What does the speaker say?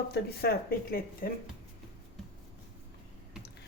Bir saat beklettim.